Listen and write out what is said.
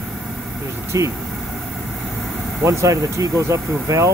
There's a T. One side of the T goes up to a valve.